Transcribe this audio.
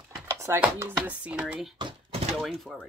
so I can use this scenery going forward.